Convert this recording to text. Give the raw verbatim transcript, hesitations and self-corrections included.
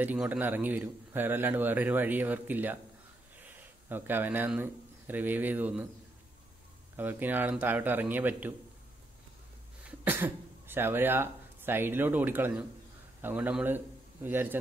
ഇങ്ങോട്ട് തന്നെ ഇറങ്ങി വരും, വേറെ അല്ലാണ്ട് വേറൊരു വഴി അവർക്കില്ല. ഓക്കെ, അവനെ അന്ന് റിവൈവ് ചെയ്ത് തോന്നുന്നു. അവർക്കിനി ആളും താഴോട്ട് ഇറങ്ങിയേ പറ്റൂ. പക്ഷെ അവർ ആ സൈഡിലോട്ട് ഓടിക്കളഞ്ഞു. അതുകൊണ്ട് നമ്മൾ വിചാരിച്ച.